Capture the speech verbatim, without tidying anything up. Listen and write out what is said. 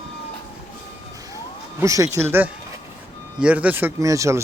Bu şekilde yerde sökmeye çalışacağım.